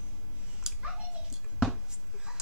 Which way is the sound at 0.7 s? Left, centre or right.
Centre.